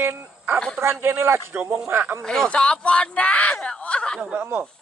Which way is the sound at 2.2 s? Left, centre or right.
Centre.